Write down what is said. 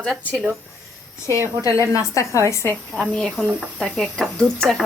যাচ্ছিল, সে হোটেলের নাস্তা খাওয়াইছে, আমি এখন তাকে এক কাপ দুধ চা।